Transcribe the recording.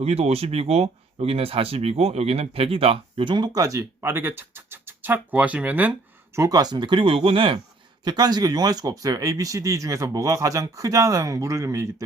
여기도 50이고 여기는 40이고 여기는 100이다. 요 정도까지 빠르게 착착착착착 구하시면은 좋을 것 같습니다. 그리고 요거는 객관식을 이용할 수가 없어요. A, B, C, D 중에서 뭐가 가장 크냐는 물음이기 때문에.